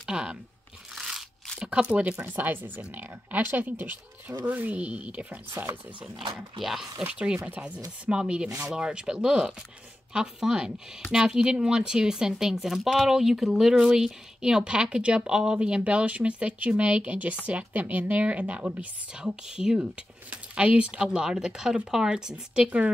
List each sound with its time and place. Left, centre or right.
0.0 s speech: right
0.9 s crunch: centre
1.7 s speech: right
2.4 s a woman's voice: right
5.5 s speech: right
6.6 s speech: centre
7.1 s speech: right
8.2 s speech: right
13.7 s speech: right
17.7 s a woman's voice: right
18.2 s speech: right
19.1 s speech: centre
20.2 s speech: right